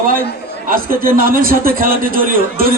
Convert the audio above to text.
সবাই আজকে যে নামের সাথে খেলাটি জড়িত।